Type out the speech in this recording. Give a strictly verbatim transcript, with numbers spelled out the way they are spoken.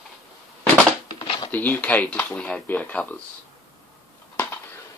The U K definitely had better covers.